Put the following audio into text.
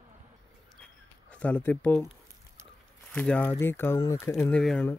സ്ഥലത്തിപ്പോൾ ജാതി, കവുങ്ങ് എന്നിവയാണ്.